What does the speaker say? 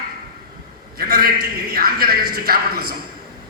Generating any anger against capitalism.